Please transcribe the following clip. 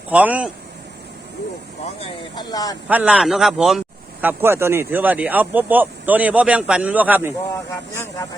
ของ ลูกของไอ้พันล้าน พันล้านเนาะครับผมครับควายตัวนี้ถือว่าดีเอาโป๊ะโป๊ะตัวนี้บ่แบ่งปันบ่ครับนี่ บ่ครับยังครับ